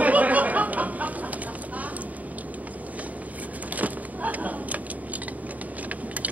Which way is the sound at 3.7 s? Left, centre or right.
Right.